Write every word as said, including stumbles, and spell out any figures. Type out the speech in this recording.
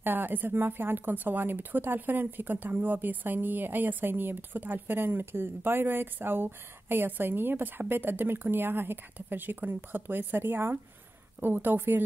آه إذا ما في عندكم صواني بتفوت على الفرن فيكم تعملوها بصينية، أي صينية بتفوت على الفرن مثل البايركس أو أي صينية، بس حبيت أقدم لكم إياها هيك حتى فرجيكم بخطوة سريعة وتوفير.